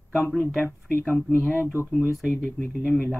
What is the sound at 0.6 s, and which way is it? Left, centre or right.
Speech, left.